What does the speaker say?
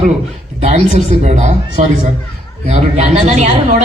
ಡ್ಯಾನ್ಸರ್ಸೇ ಬೇಡ. Sorry sir, ಯಾರು ನನ್ನನ್ನು ಯಾರು ನೋಡ.